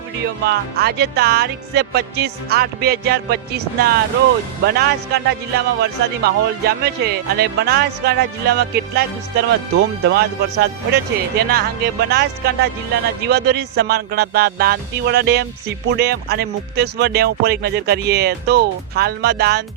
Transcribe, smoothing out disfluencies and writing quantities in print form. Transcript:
વિડીયોમાં. આજે તારીખ છે 25/8/2025ના રોજ બનાસકાંઠા જિલ્લામાં વરસાદી માહોલ જામ્યો છે અને બનાસકાંઠા જિલ્લામાં કેટલાક વિસ્તારમાં ધૂમધમાટ વરસાદ પડ્યો છે. તેના અંગે બનાસકાંઠા જિલ્લાના જીવાદોરી સમાન ગણાતા દાંતીવાડા ડેમ, સીપુ ડેમ અને મુક્તેશ્વર ડેમ ઉપર એક નજર કરીએ તો હાલમાં.